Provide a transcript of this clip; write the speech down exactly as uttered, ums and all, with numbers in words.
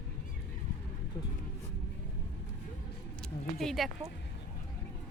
এই দেখো।